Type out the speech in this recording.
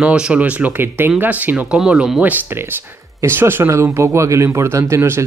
No solo es lo que tengas, sino cómo lo muestres. Eso ha sonado un poco a que lo importante no es el